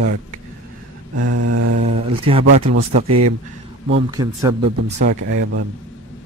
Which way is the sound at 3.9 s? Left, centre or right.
Centre.